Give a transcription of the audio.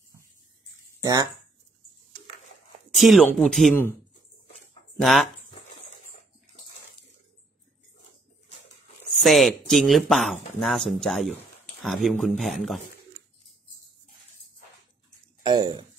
นะ ที่หลวงปู่ทิม นะ เสกจริงหรือเปล่าน่าสนใจอยู่หาพิมพ์ขุนแผนก่อน